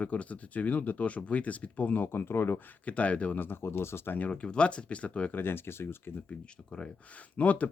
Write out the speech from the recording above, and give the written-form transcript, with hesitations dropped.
Використати цю війну для того, щоб вийти з-під повного контролю Китаю, де вона знаходилася останні років 20 після того, як Радянський Союз кинув Північну Корею. Ну от.